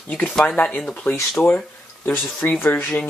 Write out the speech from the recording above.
You can find that in the Play Store. There's a free version.